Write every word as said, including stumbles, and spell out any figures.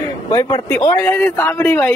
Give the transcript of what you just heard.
भाई पड़ती। ओए नहीं सांप नहीं भाई।